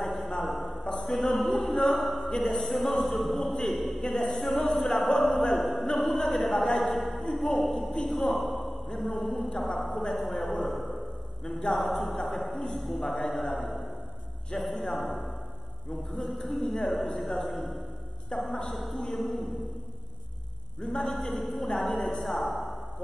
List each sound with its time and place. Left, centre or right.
0.1 s a sound: centre
2.3 s a woman's voice: centre
2.6 s a man's voice: centre
4.4 s music: centre
5.5 s a sound: centre
9.6 s speech: centre
10.2 s a sound: centre
11.7 s a man's voice: left
12.0 s a man's voice: centre
18.3 s a man's voice: centre
18.7 s a woman's voice: centre
20.8 s a woman's voice: centre